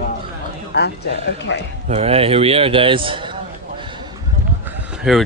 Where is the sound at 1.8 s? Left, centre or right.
Centre.